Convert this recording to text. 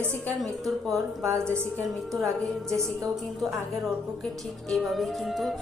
জেসিকার মৃত্যুর পর বা জেসিকার মৃত্যুর আগে জেসিকাও কিন্তু আগের অর্ককে ঠিক এইভাবেই কিন্তু